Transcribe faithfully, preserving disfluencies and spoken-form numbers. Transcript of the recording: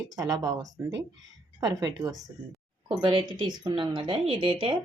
చాలా బాగా వస్తుంది, పర్ఫెక్ట్గా వస్తుంది. కొబ్బరి అయితే తీసుకున్నాం కదా, ఇదైతే.